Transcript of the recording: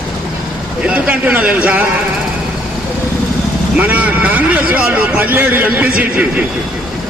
ఎందుకంటున్నా తెలుసా? మన కాంగ్రెస్ వాళ్ళు 17 ఎంపీ సీట్లు.